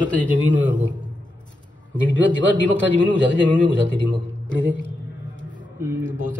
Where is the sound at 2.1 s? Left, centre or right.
Left.